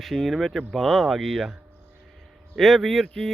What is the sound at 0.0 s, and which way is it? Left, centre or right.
Speech, centre.